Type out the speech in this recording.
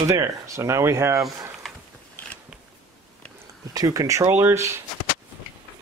There, so now we have the two controllers.